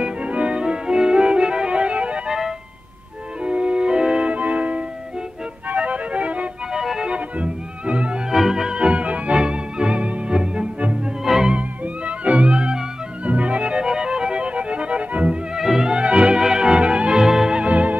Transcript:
(no speech)